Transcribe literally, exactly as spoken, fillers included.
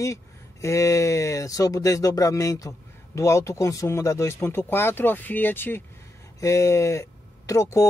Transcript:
É, sob o desdobramento do alto consumo da dois ponto quatro, a Fiat é, trocou.